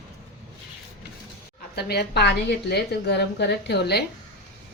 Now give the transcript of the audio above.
आता मी यात पाणी घेतले, ते गरम करत ठेवले.